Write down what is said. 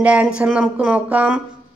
Answer നമുക്ക് നോക്കാം.